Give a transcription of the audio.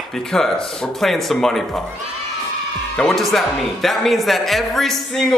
Because we're playing some Money Pong. Now what does that mean? That means that every single